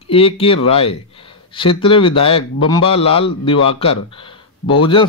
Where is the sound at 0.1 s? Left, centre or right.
Centre.